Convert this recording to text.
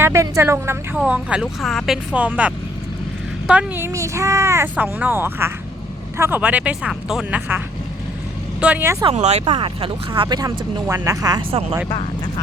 เบญจรงค์น้ำทองค่ะ ลูกค้าเป็นฟอร์มแบบ ต้นนี้มีแค่2หน่อค่ะ เท่ากับว่าได้ไป3ต้นนะคะ ตัวนี้200 บาทค่ะ ลูกค้าไปทำจำนวนนะคะ200 บาทนะคะ